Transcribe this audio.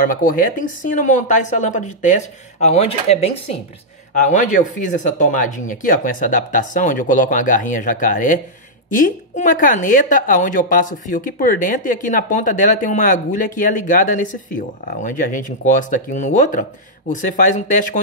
Forma correta, ensino a montar essa lâmpada de teste, aonde é bem simples. Aonde eu fiz essa tomadinha aqui, ó, com essa adaptação, onde eu coloco uma garrinha jacaré e uma caneta, aonde eu passo o fio aqui por dentro e aqui na ponta dela tem uma agulha que é ligada nesse fio, aonde a gente encosta aqui um no outro, ó, você faz um teste.